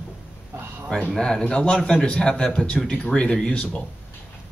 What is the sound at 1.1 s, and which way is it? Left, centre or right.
Speech, centre.